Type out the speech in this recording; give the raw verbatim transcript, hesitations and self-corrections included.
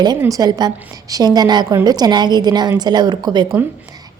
ಒಂದು ಸ್ವಲ್ಪ ಶೇಂಗಾನ ಹಾಕ್ಕೊಂಡು ಚೆನ್ನಾಗಿ ಇದನ್ನು ಒಂದ್ಸಲ ಹುರ್ಕೋಬೇಕು.